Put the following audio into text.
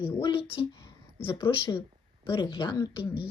Віоліті. Запрошую переглянути мій.